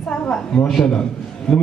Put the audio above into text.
Ça va. Machallah.